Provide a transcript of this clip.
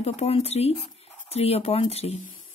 Upon 3, 3 upon 3.